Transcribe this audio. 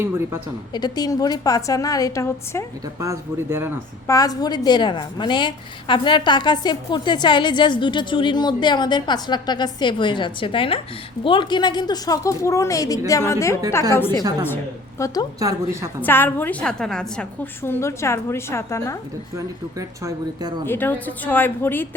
3 ভরি 5 আনা। এটা 3 ভরি 5 আনা। আর এটা হচ্ছে? এটা 5 ভরি 1.5 আনা আছে। 5 ভরি 1.5 আনা। মানে আপনারা টাকা সেভ করতে চাইলে জাস্ট দুটো চুড়ির মধ্যে আমাদের 5 লাখ টাকা সেভ হয়ে যাচ্ছে, তাই না? গোল্ড কেনা কিন্তু শখ পূরণ, এই দিক দিয়ে আমাদের টাকাও সেভ হচ্ছে। কত? 4 ভরি 7 আনা। 4 ভরি 7 আনা। আচ্ছা, খুব সুন্দর 4 ভরি 7 আনা। এটা 22 ক্যারেট, 6 ভরি 13 আনা। এটা হচ্ছে 6 ভরি।